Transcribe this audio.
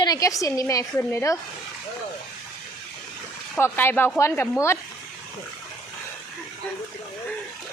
จะได้เก็บสินนี่แม่ขึ้นเลยเด้อ พอไก่เบาควันกับมด